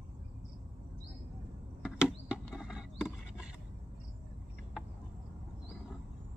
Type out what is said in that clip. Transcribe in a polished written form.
(no speech)